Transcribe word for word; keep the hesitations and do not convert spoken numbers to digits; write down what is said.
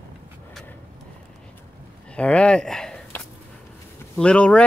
All right. Little Ray.